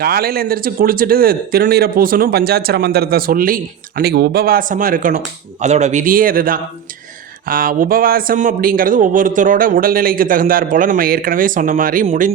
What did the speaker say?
காலையில் எந்திரிச்சு குளிச்சுட்டு திருநீரை பூசணும், பஞ்சாட்சர மந்திரத்தை சொல்லி அன்றைக்கி உபவாசமாக இருக்கணும். அதோட விதியே அதுதான். உபவாசம் அப்படிங்கிறது ஒவ்வொருத்தரோட உடல்நிலைக்கு தகுந்தாற் போல் நம்ம ஏற்கனவே சொன்ன மாதிரி.